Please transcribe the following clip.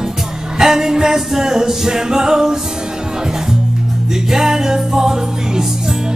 And in master's chambers, they gather for the feast.